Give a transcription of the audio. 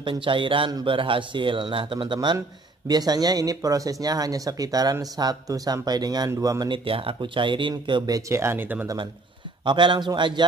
Pencairan berhasil. Nah teman-teman, biasanya ini prosesnya hanya sekitaran 1 sampai dengan 2 menit ya. Aku cairin ke BCA nih teman-teman. Oke, langsung aja.